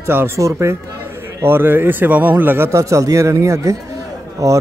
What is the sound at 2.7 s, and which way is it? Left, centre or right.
A man's voice, right.